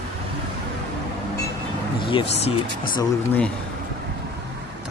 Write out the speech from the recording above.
Є всі заливні. Так.